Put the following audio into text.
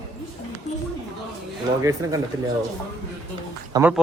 വ്ളോഗേഴ്സിനെ കണ്ടിട്ടില്ല നമ്മൾ.